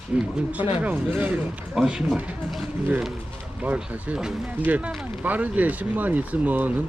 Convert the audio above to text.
아, 10만. 이게 말 다시 해줘. 이게 빠르게 10만 있으면.